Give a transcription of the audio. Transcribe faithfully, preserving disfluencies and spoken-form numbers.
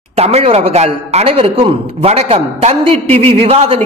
தமிழ் உறவுகள் அனைவருக்கும் வணக்கம். தந்தி டிவி விவாத.